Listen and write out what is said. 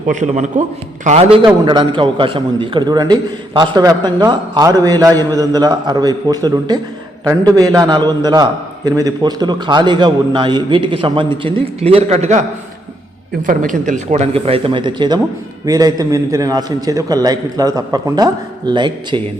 పోస్టులు మనకు ఖాళీగా ఉండడానికి అవకాశం ఉంది. ఇక్కడ చూడండి, రాష్ట్ర వ్యాప్తంగా 6,860 పోస్టులు ఉంటే 2,408 పోస్టులు ఖాళీగా ఉన్నాయి. వీటికి సంబంధించింది క్లియర్ కట్గా ఇన్ఫర్మేషన్ తెలుసుకోవడానికి ప్రయత్నం అయితే చేద్దాము. వీలైతే మీ నుంచి నేను ఆశించేది ఒక లైక్ మిత్రులారా, తప్పకుండా లైక్ చేయండి.